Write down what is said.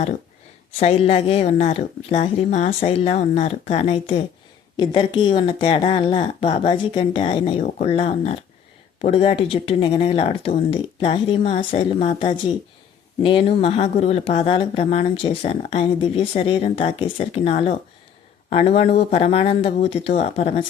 శైల్లాగే ఉన్నారు. లాహిరి మహాశైల్లా ఉన్నారు. కానైతే ఇద్దరికీ ఉన్న తేడా అల్లా బాబాజీ కంటే ఆయన యువకుల్లా ఉన్నారు. పొడుగాటి జుట్టు నిగనిగలాడుతూ ఉంది. లాహిరి మహాశయులు మాతాజీ నేను మహాగురువుల పాదాలకు ప్రమాణం చేశాను. ఆయన దివ్య శరీరం తాకేసరికి నాలో అణువణువు పరమానందభూతితో పరమ